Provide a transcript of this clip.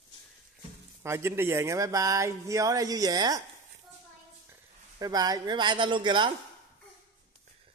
Thôi Chính đi về nha, bye bye. Hio đây vui vẻ. Bye bye, bye bye tao luôn kìa lắm.